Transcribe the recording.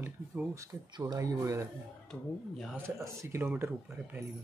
मतलब कि वो उसके चौड़ाई वो याद रखना, तो वो यहाँ से 80 किलोमीटर ऊपर है पहली बात।